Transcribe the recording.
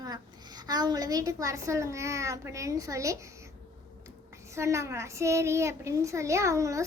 அவங்கள வீட்டுக்கு வர சொல்லுங்க அப்படின்னு சொல்லி சொன்னாங்களாம். சரி அப்படின்னு சொல்லி அவங்களும்.